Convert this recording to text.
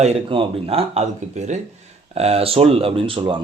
இருக்கும் அப்படின்னா அதுக்கு பேர் சொல் அப்படின்னு சொல்லுவாங்க.